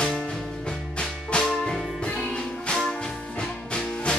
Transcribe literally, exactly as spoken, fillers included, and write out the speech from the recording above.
I think myself.